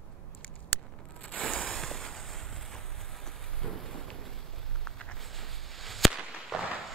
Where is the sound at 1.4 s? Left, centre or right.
Left.